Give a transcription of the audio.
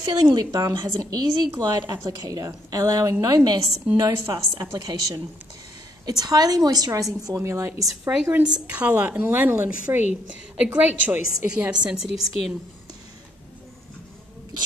Filling Lip Balm has an easy glide applicator, allowing no mess, no fuss application. Its highly moisturising formula is fragrance, colour and lanolin free, a great choice if you have sensitive skin.